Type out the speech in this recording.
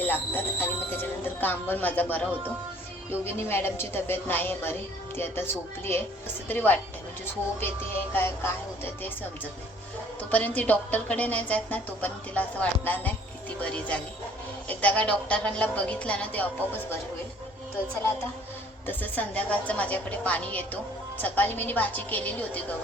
लागतात आणि मग त्याच्यानंतर काम पण माझा बरा होतो. योगिनी मॅडमची तब्येत नाही आहे बरी, ती आता झोपली आहे. असं तरी वाटतंय, म्हणजे झोप येते आहे काय काय होतं ते समजत नाही. तोपर्यंत ती डॉक्टरकडे नाही जात ना, तोपर्यंत तिला असं वाटणार नाही की ती बरी झाली. एकदा काय डॉक्टरांना बघितलं ना, ते आपोआपच बरी होईल. तर चला आता, तसंच संध्याकाळचं माझ्याकडे पाणी येतो. सकाळी मी भाजी केलेली होती गवार.